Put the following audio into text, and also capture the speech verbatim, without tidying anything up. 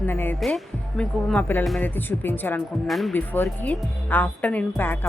అయితే మీకు మా పిల్లల మీద అయితే చూపించాలనుకుంటున్నాను. బిఫోర్కి ఆఫ్టర్ నేను ప్యాక్.